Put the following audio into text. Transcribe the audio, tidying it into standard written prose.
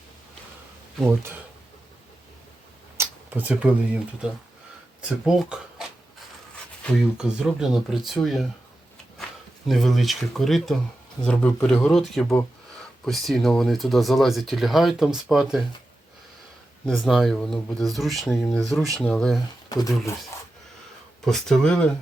От. Поцепили їм тут цепок. Поїлка зроблена, працює. Невеличке корито. Зробив перегородки, бо постійно вони туди залазять і лягають там спати. Не знаю, воно буде зручно, їм незручно, але подивлюсь. Постелили.